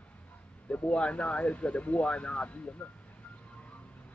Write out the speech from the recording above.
Di bwoy nah help yuh, di bwoy nah do yuh nothing.